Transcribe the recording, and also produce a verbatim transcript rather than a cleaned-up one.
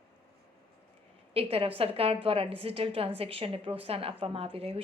એક તરફ સરકાર દ્વારા ડિજિટલ ટ્રાન્ઝેક્શનને પ્રોત્સાહન આપવામાં આવી રહ્યું.